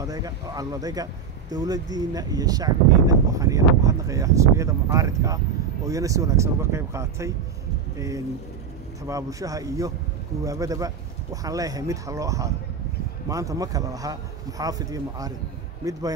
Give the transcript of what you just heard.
Calool adayga dowladdiina iyo shacbigiina. Waxaan iyana u mahadnaqayaa xusbiyada mucaaridka ah oo iyana si wanaagsan uga qayb qaatay tabaabulshaha iyo gubaabadaba. Waxaan leeyahay mid ha loo ahaado. Maanta ma kala lahaa muxaafid iyo mucaarid, mid.